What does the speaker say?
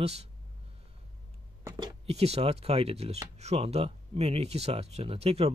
2 saat kaydedilir. Şu anda menü 2 saat üzerinden. Tekrar.